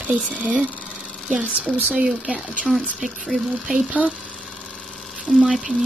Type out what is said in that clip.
Place it here. Yes, also you'll get a chance to pick free wallpaper. From my opinion.